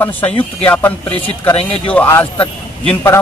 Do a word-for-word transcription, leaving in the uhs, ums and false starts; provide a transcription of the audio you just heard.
संयुक्त ज्ञापन प्रेषित करेंगे जो आज तक जिन पर।